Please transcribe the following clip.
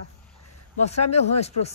Mostrar meu rancho para